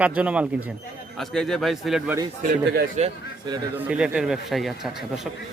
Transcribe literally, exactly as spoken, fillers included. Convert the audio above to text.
কার জন্য মাল কিনছেন? আজকে এই যে ভাই সিলেট বাড়ি, সিলেট থেকে এসে সিলেটের জন্য। সিলেটের ব্যবসায়ী। আচ্ছা আচ্ছা দর্শক।